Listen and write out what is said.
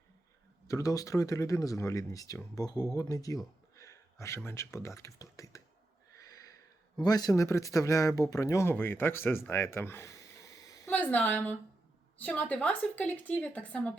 Трудоустроїти людину з інвалідністю – богоугодне діло, а ще менше податків платити. Васю не представляю, бо про нього ви і так все знаєте. Ми знаємо, що мати Васю в колективі так само.